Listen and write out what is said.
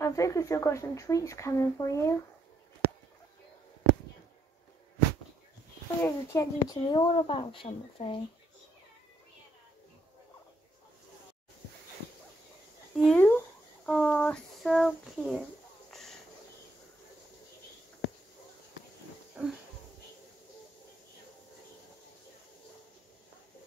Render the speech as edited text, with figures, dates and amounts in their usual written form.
I think we've still got some treats coming for you. Oh yeah, you're chatting to me all about something. You are so cute.